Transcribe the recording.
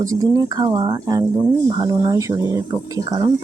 দিনে খাওয়া একদমই ভালো নয় শরীরের পক্ষে, কারণ।